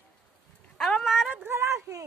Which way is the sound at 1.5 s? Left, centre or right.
Right.